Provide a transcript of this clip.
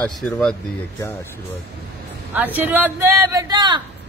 आशीर्वाद दिए, क्या आशीर्वाद दिए? आशीर्वाद दे बेटा।